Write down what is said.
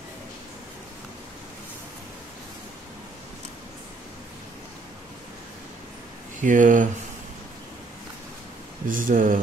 Here, this is the